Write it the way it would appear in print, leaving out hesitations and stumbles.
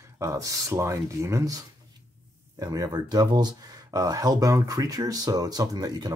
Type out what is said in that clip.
Slime demons. And we have our devils. Hellbound creatures, so it's something that you can